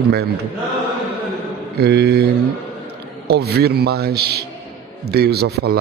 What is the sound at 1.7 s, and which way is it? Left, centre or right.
Mantra, right.